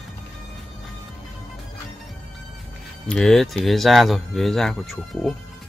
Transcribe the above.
Ghế thì ghế da rồi, ghế da của chủ cũ.